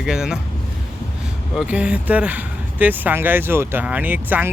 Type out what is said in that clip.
ना. ओके, तर तेच सांगायचं होतं. आणि एक चांगलं.